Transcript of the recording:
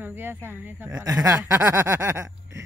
Me olvida esa palabra.